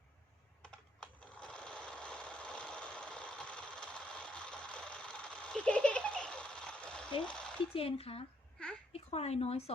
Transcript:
เอ๊ะ พี่เจนคะ ฮะ ไอ้ควายน้อย